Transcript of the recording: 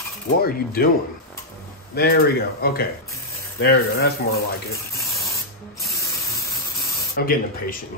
What are you doing? There we go. Okay. There we go. That's more like it. I'm getting impatient.